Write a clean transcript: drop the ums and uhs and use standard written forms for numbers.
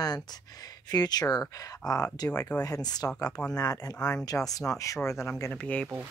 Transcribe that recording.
Future, do I go ahead and stock up on that? And I'm just not sure that I'm going to be able